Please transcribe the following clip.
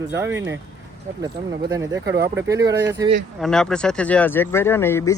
જાવીને એટલે તમને બધાને દેખાડો. આપણે પહેલી વાર આવ્યા છીએ અને આપણે સાથે જે આ જેકભાઈ રહ્યા ને એ બીજી.